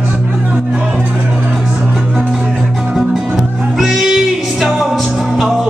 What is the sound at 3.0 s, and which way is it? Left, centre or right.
Music, centre.